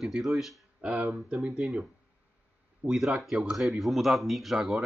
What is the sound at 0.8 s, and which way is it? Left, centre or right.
Speech, centre.